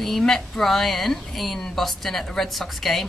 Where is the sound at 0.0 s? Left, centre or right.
Centre.